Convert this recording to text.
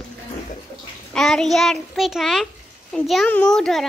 और ये अर्पित है जो मुंह धो रहा।